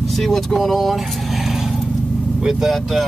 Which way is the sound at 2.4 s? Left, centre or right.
Centre.